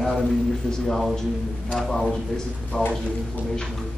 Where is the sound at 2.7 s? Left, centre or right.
Centre.